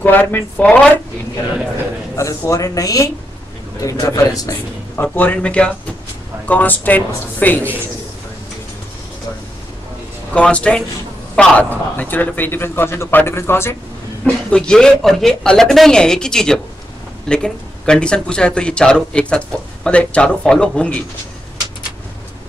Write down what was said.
Requirement for, अगर coherent नहीं तो इंटरफेरेंस नहीं। और कोहेरेंट में क्या? Constant phase, constant path, natural phase difference constant तो path difference constant. तो ये और ये अलग नहीं है, एक ही चीज है वो, लेकिन कंडीशन पूछा है तो ये चारों एक साथ, मतलब चारों फॉलो होंगी।